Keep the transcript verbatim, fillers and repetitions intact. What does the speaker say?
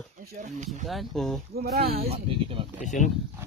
ابن شكال. في شنو؟